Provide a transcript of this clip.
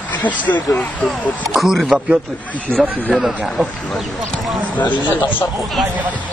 Kurwa, Piotr, ty się zawsze zjeba.